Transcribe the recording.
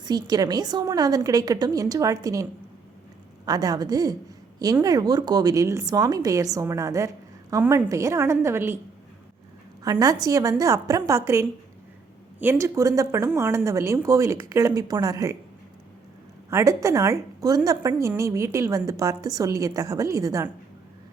சீக்கிரமே சோமநாதன் கிடைக்கட்டும் என்று வாழ்த்தினேன். அதாவது எங்கள் ஊர் கோவிலில் சுவாமி பெயர் சோமநாதர், அம்மன் பெயர் ஆனந்தவல்லி. அண்ணாச்சியை வந்து அப்புறம் பார்க்கிறேன் என்று குருந்தப்பனும் ஆனந்தவல்லியும் கோவிலுக்கு கிளம்பி போனார்கள். அடுத்த நாள் குருந்தப்பன் என்னை வீட்டில் வந்து பார்த்து சொல்லிய தகவல் இதுதான்.